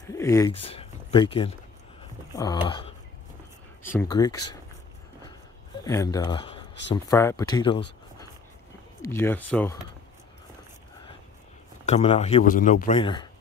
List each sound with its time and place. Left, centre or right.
0.1 s speech: centre
5.9 s speech: centre
9.0 s speech: centre
11.8 s a man's voice: left